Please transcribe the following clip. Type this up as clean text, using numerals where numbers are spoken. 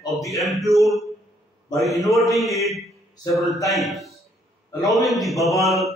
of the ampule by inverting it several times, allowing the bubble